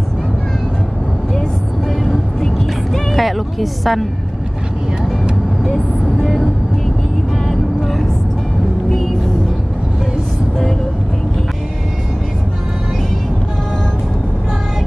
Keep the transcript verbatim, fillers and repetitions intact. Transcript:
Kayak lukisan. Iya.